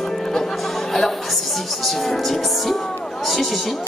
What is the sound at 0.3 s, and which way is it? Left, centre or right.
Music, centre.